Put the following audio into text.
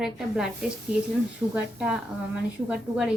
একটা blood test দিয়েছিলাম, সুগারটা মানে সুগার টুগার।